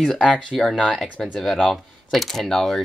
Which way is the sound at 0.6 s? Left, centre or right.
Centre.